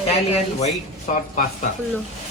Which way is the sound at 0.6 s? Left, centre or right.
Left.